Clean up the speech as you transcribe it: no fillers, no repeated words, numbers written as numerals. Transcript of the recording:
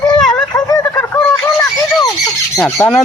હા, તને.